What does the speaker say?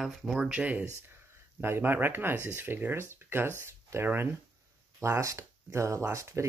Have more Jays. Now you might recognize these figures because they're in the last video.